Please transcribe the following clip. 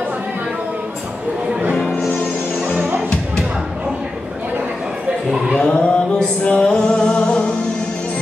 Keď ráno sám.